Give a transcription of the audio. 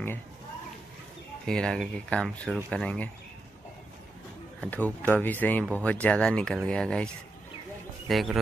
फिर आगे के काम शुरू करेंगे। धूप तो अभी से ही बहुत ज़्यादा निकल गया गाइस, देख रहे।